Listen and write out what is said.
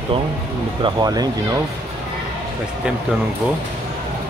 Então, indo para Hualien de novo. Faz tempo que eu não vou.